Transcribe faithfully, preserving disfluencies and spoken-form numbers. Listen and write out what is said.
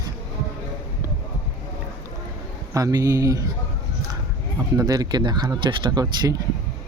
আমি আপনাদেরকে দেখানোর চেষ্টা করছি।